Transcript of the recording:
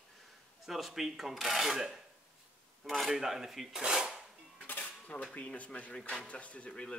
It's not a speed contest, is it? I might do that in the future. It's not a penis measuring contest, is it really?